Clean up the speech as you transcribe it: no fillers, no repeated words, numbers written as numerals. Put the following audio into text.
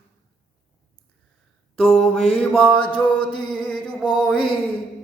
তুমি মা জ্যোতির্ময়ী।